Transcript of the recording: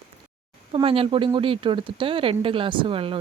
അപ്പോൾ മഞ്ഞൾപ്പൊടിയും കൂടി ഇട്ട് കൊടുത്തിട്ട് 2 ഗ്ലാസ് വെള്ളം.